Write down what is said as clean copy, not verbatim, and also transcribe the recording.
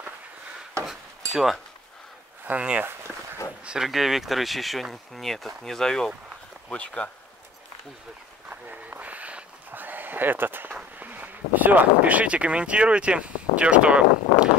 Все. Не, Сергей Викторович еще не завел бычка. Этот. Все, пишите, комментируйте. Те, что